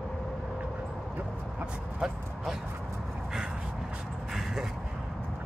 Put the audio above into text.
Yep. Hi. Hi.